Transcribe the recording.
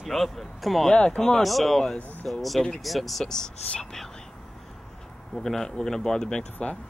Nothing. Come on. Yeah, come on. So Billy, we're gonna bar the bank to flap.